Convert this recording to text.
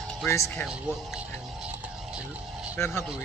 Brace can work and we learn how to.